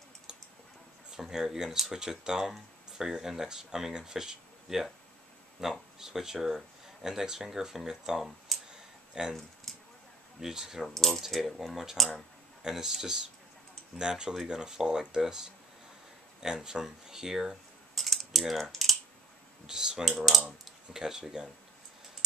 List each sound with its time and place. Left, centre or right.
1.1 s speech: centre
8.5 s clicking: centre
9.1 s speech: centre
9.7 s a sound: centre
10.4 s speech: centre
11.0 s speech: centre
17.9 s typing: centre
18.6 s computer keyboard: centre
19.6 s speech: centre
20.1 s speech: centre
20.9 s speech: centre